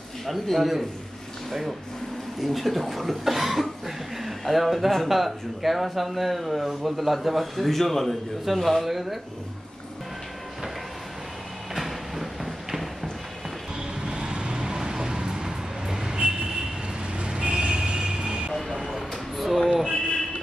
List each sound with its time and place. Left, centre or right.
0.3 s speech: centre
2.4 s speech: centre
11.7 s clip-clop: centre
14.0 s vehicle: right
18.8 s a sound: centre